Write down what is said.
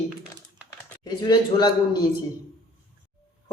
খেজুরের ঝোলা গুড় নিয়েছি।